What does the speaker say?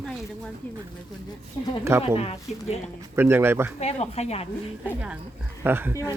ให้รางวัลที่หนึ่งเลยคนเนี้ย ครับผม คลิปเยอะ เป็นอย่างไรปะ แม่บอกขยัน ขยัน พี่